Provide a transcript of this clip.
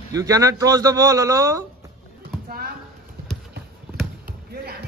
You cannot toss the ball, hello?